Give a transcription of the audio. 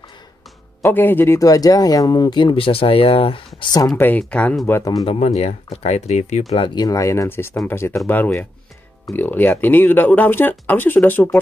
Oke, jadi itu aja yang mungkin bisa saya sampaikan buat teman-teman ya terkait review plugin layanan sistem versi terbaru ya. Lihat, ini udah harusnya sudah support.